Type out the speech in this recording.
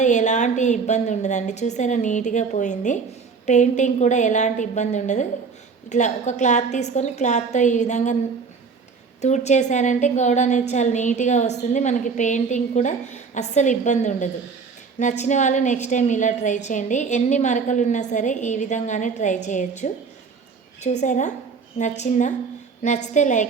ఎలాంటి ఇబ్బంది ఉండదండి. చూసారా, నీట్గా పోయింది. పెయింటింగ్ కూడా ఎలాంటి ఇబ్బంది ఉండదు. ఇట్లా ఒక క్లాత్ తీసుకొని క్లాత్తో ఈ విధంగా తూడ్చేసారంటే గోడ అనేది చాలా నీట్గా వస్తుంది. మనకి పెయింటింగ్ కూడా అస్సలు ఇబ్బంది ఉండదు. నచ్చిన వాళ్ళు నెక్స్ట్ టైం ఇలా ట్రై చేయండి. ఎన్ని మరకలు ఉన్నా సరే ఈ విధంగానే ట్రై చేయొచ్చు. చూసారా, నచ్చిందా? నచ్చితే లైక్.